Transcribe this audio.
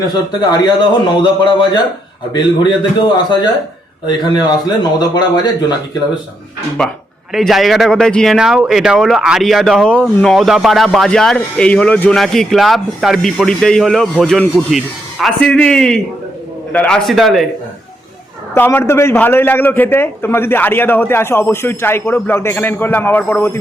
দক্ষিণেশ্বর থেকে আড়িয়াদহ নওদাপাড়া বাজার, আর বেলঘড়িয়া থেকেও আসা যায়। এখানে আসলে নওদাপাড়া বাজার জোনাকি ক্লাবের সামনে। বাহ। আর এই জায়গাটা কোথায় চিনে নাও, এটা হলো আড়িয়াদহ নওদাপাড়া বাজার। এই হলো জোনাকি ক্লাব, তার বিপরীতেই হলো ভোজন কুঠির। আসছি দিদি, তাহলে আসছি তাহলে। তো আমার তো বেশ ভালোই লাগলো খেতে। তোমরা যদি আড়িয়াদহতে আসো অবশ্যই ট্রাই করো। ব্লগটা এখানে এন্ড করলাম, আবার পরবর্তী।